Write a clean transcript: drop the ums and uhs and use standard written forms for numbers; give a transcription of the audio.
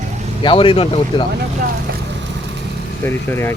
ಯಾವ ಇದು ಅಂತ ಗೊತ್ತಿಲ್ಲ. ಸರಿ ಸರಿ, ಆಯ್ತು.